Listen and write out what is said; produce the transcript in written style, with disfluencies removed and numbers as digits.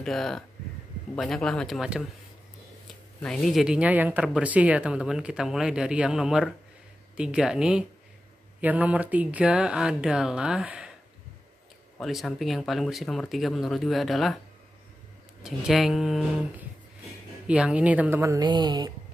Ada banyaklah macam-macam. Nah, ini jadinya yang terbersih ya teman-teman. Kita mulai dari yang nomor 3 nih. Yang nomor 3 adalah oli samping yang paling bersih nomor 3 menurut gue adalah ceng-ceng yang ini teman-teman nih.